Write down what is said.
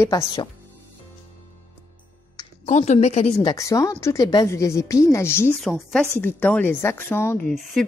Patients. Quant au mécanisme d'action, toutes les benzodiazépines agissent en facilitant les actions d'une substance.